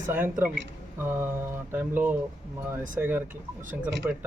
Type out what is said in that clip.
సాయంత్రం టైంలో మా ఎస్ఐ గారికి శంకరంపేట.